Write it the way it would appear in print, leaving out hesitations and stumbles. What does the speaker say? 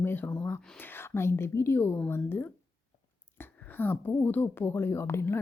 உண்மையை சொல்லணும்னா நான் இந்த வீடியோவை வந்து போகுதோ போகலையோ அப்படின்லாம்.